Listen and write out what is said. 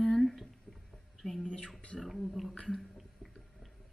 Rengi de çok güzel oldu bakın.